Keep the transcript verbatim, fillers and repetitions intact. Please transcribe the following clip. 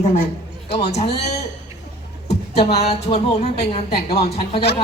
ทำไม กระหม่อมฉัน จะมาชวนพระองค์ท่านไปงานแต่งกระหม่อมฉันพระเจ้าค่ะ